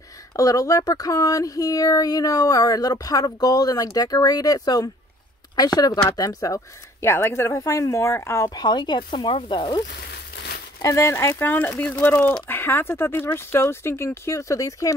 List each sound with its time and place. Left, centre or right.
0.3 s speech: left
6.0 s speech: left
7.1 s speech: left
8.5 s speech: left
10.8 s speech: left